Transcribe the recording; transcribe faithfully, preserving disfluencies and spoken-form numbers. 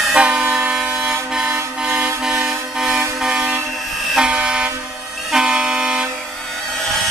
(no speech)